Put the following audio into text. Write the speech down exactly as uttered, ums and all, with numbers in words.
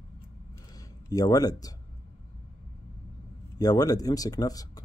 يا ولد، يا ولد، امسك نفسك.